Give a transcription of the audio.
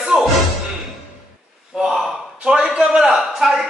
束。哇，除了一个罢了，差一。